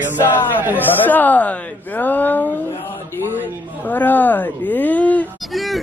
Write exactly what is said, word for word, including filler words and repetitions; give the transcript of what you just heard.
What's up, bro? What up, dude? You.